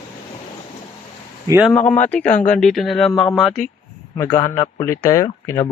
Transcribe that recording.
Yan mga kamatik, hanggang dito na lang mga kamatik. Maghahanap ulit tayo.